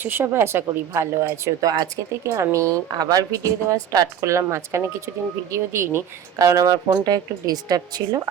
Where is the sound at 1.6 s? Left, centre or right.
Right.